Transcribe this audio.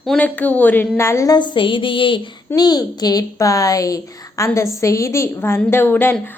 உனக்கு ஒரு நல்ல செய்தியை நீ கேட்பாய். அந்த செய்தி வந்தவுடன்.